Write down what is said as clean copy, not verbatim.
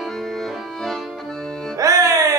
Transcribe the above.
Hey!